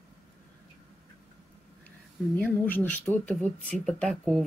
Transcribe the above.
Мне нужно что-то вот типа такого.